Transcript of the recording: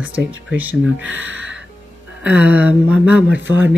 Deep depression. And my mum would find me.